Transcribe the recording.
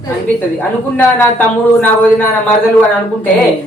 అనిపిస్తుంది. అనుకున్నా నా తమ్ముడు, నా వదిన, నా మరదలు అని అనుకుంటే.